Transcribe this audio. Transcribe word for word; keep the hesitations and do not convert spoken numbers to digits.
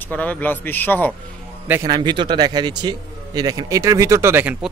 করা হবে blouse piece সহ। দেখেন আমি ভিতরটা দেখাই দিচ্ছি, এই দেখেন এটার ভিতরটাও দেখেন।